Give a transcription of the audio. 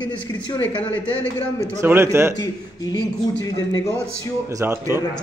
In descrizione canale Telegram, trovate se volete tutti i link utili del negozio. Esatto.